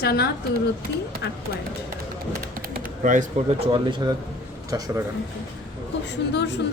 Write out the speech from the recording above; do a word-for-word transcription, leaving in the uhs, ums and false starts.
টানা, দুই রতি আট পয়েন্ট। প্রাইস পড়বে চুয়াল্লিশ হাজার চারশো টাকা। খুব সুন্দর সুন্দর।